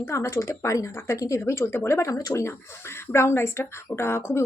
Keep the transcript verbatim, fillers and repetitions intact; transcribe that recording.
কিন্তু আমরা চলতে পারি না। ডাক্তার কিন্তু এভাবেই চলতে বলে, বাট আমরা চলি না। ব্রাউন রাইসটা ওটা খুবই।